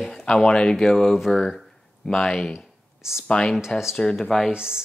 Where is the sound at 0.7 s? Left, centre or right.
Centre.